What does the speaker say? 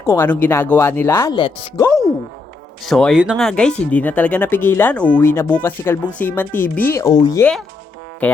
Kung anong ginagawa nila, let's go! So ayun na nga guys, hindi na talaga napigilan. Uuwi na bukas si Kalbong Seaman TV. Oh yeah!